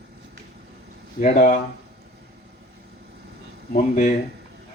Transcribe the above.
ಎಡ, ಮುಂದೆ.